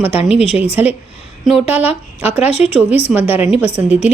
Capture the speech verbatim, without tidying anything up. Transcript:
मतांनी विजयी झाले. नोटाला अकराशे चोवीस मतदारांनी पसंती दिली.